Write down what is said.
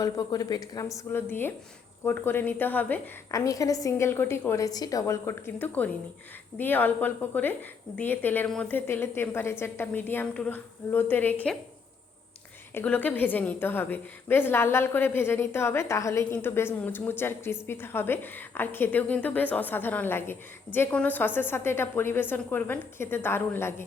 অল্প করে ব্রেড ক্রামসগুলো দিয়ে কোট করে নিতে হবে। আমি এখানে সিঙ্গেল কোটই করেছি, ডবল কোট কিন্তু করিনি। দিয়ে অল্প অল্প করে দিয়ে তেলের মধ্যে, তেলের টেম্পারেচারটা মিডিয়াম টু লোতে রেখে এগুলোকে ভেজে নিতে হবে। বেশ লাল লাল করে ভেজে নিতে হবে, তাহলেই কিন্তু বেশ মুচমুচে আর ক্রিস্পি হবে আর খেতেও কিন্তু বেশ অসাধারণ লাগে। যে কোনো সসের সাথে এটা পরিবেশন করবেন, খেতে দারুণ লাগে।